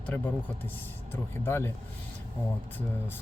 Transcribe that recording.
Треба рухатись трохи далі. От.